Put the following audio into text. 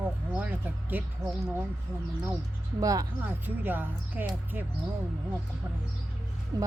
อกหัวแล้วก็เจ็บท้องน้อย หัวมันเน่า บ่ หาซื้อยาแก้อักเสบหัวก็บ่ได้ บ